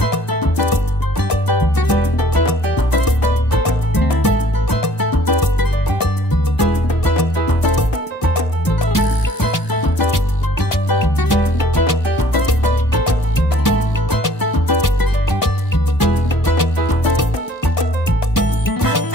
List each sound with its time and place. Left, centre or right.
1.5 s music: left
14.2 s music: left
18.3 s music: left